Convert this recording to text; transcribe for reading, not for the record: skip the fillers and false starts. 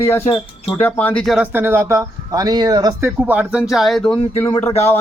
अशा छोट्या पांदीच्या रस्त्याने जाता आणि रस्ते खूप अडचणचे आहे. 2 किलोमीटर गाव.